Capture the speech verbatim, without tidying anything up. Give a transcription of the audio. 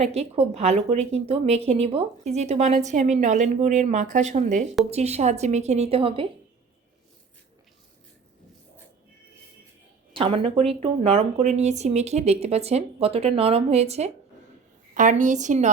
খুব ভালো করে কিন্তু মেখে নিব। যেহেতু বানাচ্ছি আমি নলেন গুড়ের মাখা সন্দেশ, কবজির সাহায্যে মেখে নিতে হবে। সামান্য করে একটু নরম করে নিয়েছি মেখে, দেখতে পাচ্ছেন কতটা নরম হয়েছে। আর নিয়েছি।